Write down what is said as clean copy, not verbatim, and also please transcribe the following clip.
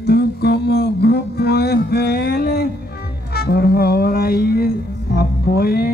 YouTube como Grupo FL. Por favor, ahí apoyen.